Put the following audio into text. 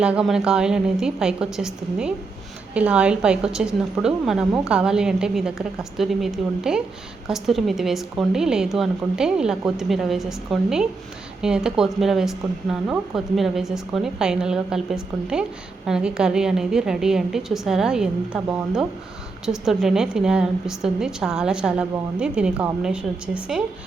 ఇలాగా మనకు ఆయిల్ అనేది పైకి వచ్చేస్తుంది. ఇలా ఆయిల్ పైకి వచ్చేసినప్పుడు మనము కావాలి అంటే మీ దగ్గర కస్తూరి మేతి ఉంటే కస్తూరి మేతి వేసుకోండి, లేదు అనుకుంటే ఇలా కొత్తిమీర వేసేసుకోండి. నేనైతే కొత్తిమీర వేసుకుంటున్నాను. కొత్తిమీర వేసేసుకొని ఫైనల్గా కలిపేసుకుంటే మనకి కర్రీ అనేది రెడీ అండి. చూసారా ఎంత బాగుందో, చూస్తుంటేనే తినాలనిపిస్తుంది. చాలా చాలా బాగుంది. దీని కాంబినేషన్ వచ్చేసి.